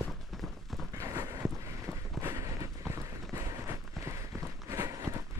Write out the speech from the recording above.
(no speech)